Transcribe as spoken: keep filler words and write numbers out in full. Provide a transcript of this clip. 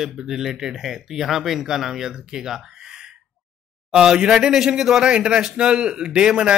Related है, तो यहाँ पे इनका नाम याद रखिएगा। यूनाइटेड नेशन के द्वारा इंटरनेशनल डे मनाया।